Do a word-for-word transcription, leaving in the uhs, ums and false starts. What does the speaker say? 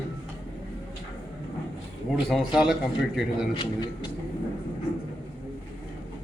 మూడు సంవత్సరాలు కంప్లీట్ చేయడం జరుగుతుంది.